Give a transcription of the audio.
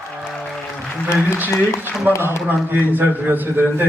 좀 더 일찍 1,000만 하고 난 뒤에 인사를 드렸어야 되는데.